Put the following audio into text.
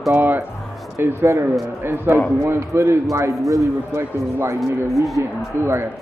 Thought, etc. And so 1 foot is like really reflective of like, nigga, we getting through. Like.